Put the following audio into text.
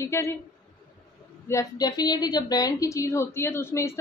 ठीक है जी। डेफिनेटली जब ब्रांड की चीज़ होती है तो उसमें इस।